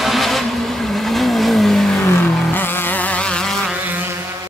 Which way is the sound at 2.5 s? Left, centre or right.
Left.